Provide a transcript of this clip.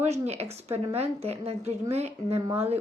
Експерименти над людьми не мали.